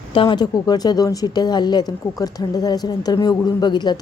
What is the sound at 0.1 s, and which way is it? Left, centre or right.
Speech, left.